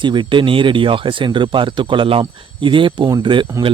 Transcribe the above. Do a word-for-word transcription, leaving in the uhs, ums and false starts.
விட்டு நேரடியாக சென்று பார்த்து கொள்ளலாம். இதே போன்று உங்கள்.